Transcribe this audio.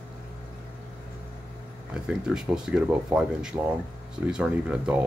I think they're supposed to get about 5 inch long, so these aren't even adult.